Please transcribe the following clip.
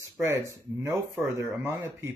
Spreads no further among the people.